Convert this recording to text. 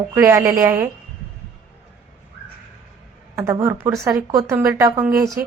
उकळी आलेली आहे. आता भरपूर सारी कोथिंबीर टाकून घ्यायची.